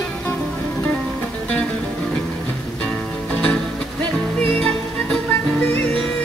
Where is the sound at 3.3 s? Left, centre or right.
Centre.